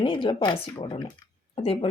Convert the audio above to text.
இதில் பாசி போடணும். அதே போல்.